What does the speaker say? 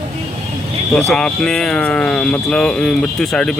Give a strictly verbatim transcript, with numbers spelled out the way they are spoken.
तो आपने आ, मतलब मृत्यु सर्टिफिकेट।